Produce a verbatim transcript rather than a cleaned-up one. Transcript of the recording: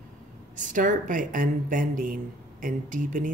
Start by unbending and deepening.